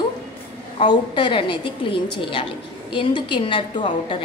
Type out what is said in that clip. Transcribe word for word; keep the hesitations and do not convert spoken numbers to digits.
Outer అనేది clean చేయాలి. ఎందుకు inner to outer?